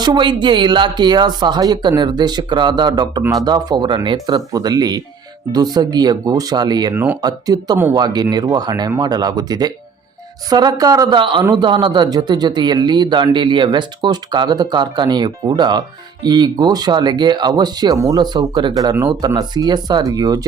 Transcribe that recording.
ಪಶುವೈದ್ಯ ಇಲಾಖೆಯ ಸಹಾಯಕ ನಿರ್ದೇಶಕರಾದ ಡಾಕ್ಟರ್ ನದಾಫ್ ಅವರ ನೇತೃತ್ವದಲ್ಲಿ ದುಸಗಿಯ ಗೋಶಾಲೆಯನ್ನು ಅತ್ಯುತ್ತಮವಾಗಿ ನಿರ್ವಹಣೆ ಮಾಡಲಾಗುತ್ತಿದೆ. ಸರಕಾರದ ಅನುದಾನದ ಜೊತೆ ಜೊತೆಯಲ್ಲಿ ದಾಂಡೇಲಿಯ ವೆಸ್ಟ್ ಕೋಸ್ಟ್ ಕಾಗದ ಕಾರ್ಖಾನೆಯು ಕೂಡ ಈ ಗೋಶಾಲೆಗೆ ಅವಶ್ಯ ಮೂಲಸೌಕರ್ಯಗಳನ್ನು ತನ್ನ ಸಿಎಸ್ಆರ್.